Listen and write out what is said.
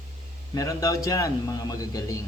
Meron daw dyan mga magagaling.